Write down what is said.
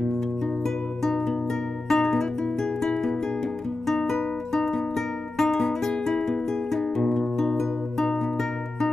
(no speech)